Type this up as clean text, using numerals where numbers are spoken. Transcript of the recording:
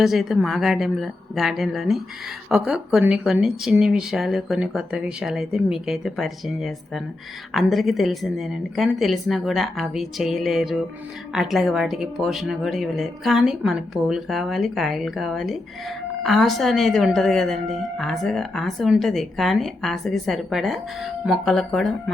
ఈరోజైతే మా గార్డెన్లోని ఒక కొన్ని కొన్ని చిన్ని విషయాలు, కొన్ని కొత్త విషయాలు అయితే మీకైతే పరిచయం చేస్తాను. అందరికీ తెలిసిందేనండి, కానీ తెలిసినా కూడా అవి చేయలేరు, అట్లాగే వాటికి పోషణ కూడా ఇవ్వలేరు. కానీ మనకు పువ్వులు కావాలి, కాయలు కావాలి, ఆశ అనేది ఉంటుంది కదండి. ఆశ ఉంటుంది, కానీ ఆశకి సరిపడా మొక్కలకు కూడా.